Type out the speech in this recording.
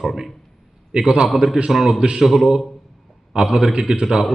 প্ল্যাটফর্মে। এই কথা আপনাদেরকে শোনানোর উদ্দেশ্য হলো আপনাদেরকে কিছুটা।